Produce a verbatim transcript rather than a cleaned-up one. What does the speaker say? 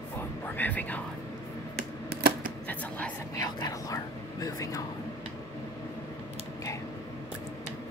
We're moving on. That's a lesson we all gotta learn. Moving on. Okay.